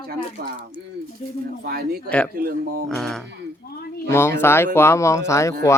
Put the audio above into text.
ฉันหรือเปล่า ฝ่ายนี้ก็ แอบ จะเลืองมอง มองซ้ายขวามองซ้ายขวา